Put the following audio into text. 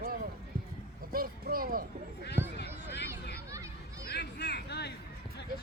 Тепер справа.